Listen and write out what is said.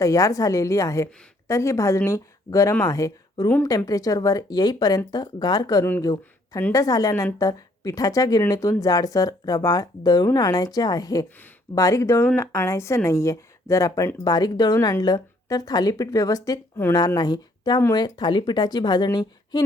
तयार झालेली आहे. तर ही भाजणी गरम आहे. रूम टेम्परेचरवर येईपर्यंत गार करून घेऊ. थंड झाल्यानंतर पिठाच्या गिरणीतून जाडसर रवाळ दळून आणायचे आहे. बारीक दळून आणायचं नाही आहे. जर आपण बारीक दळून आणलं तर थालीपीठ व्यवस्थित होणार नाही. त्यामुळे थालीपीठाची भाजणी ही.